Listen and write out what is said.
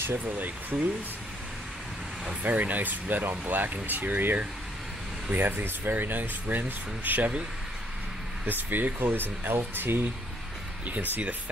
Chevrolet Cruze, a very nice red on black interior. We have these very nice rims from Chevy. This vehicle is an LT. You can see the